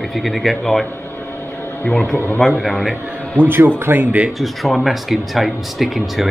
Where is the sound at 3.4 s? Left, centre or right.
Right.